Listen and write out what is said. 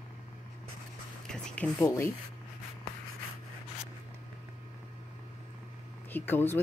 because he can bully. He goes with